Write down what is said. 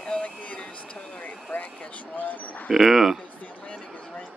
Alligators tolerate brackish water. Yeah. Because the Atlantic is right.